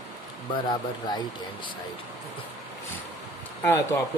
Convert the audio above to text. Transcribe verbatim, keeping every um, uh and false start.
બરાબર right hand side. આ તો આપણો.